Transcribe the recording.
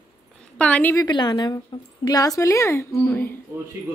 पानी भी पिलाना है पापा, ग्लास में ले आए।